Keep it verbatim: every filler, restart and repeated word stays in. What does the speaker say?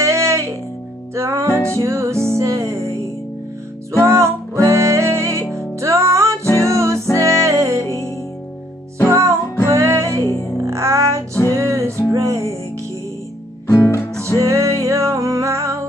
Don't you say, won't wait, don't you say, won't wait, I just break it. Shut your mouth.